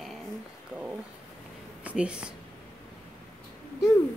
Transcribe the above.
And go. Is this?